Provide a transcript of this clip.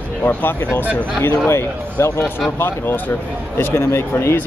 or a pocket holster, either way, belt holster or pocket holster, it's going to make for an easy